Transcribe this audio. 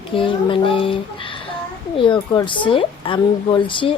কি মানে ইয়ে করছে। আমি বলছি।